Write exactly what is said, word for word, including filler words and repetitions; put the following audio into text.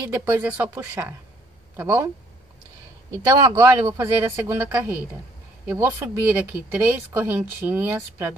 E depois é só puxar, tá bom? Então, agora eu vou fazer a segunda carreira. Eu vou subir aqui três correntinhas pra